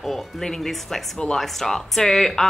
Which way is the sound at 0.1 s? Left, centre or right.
Centre.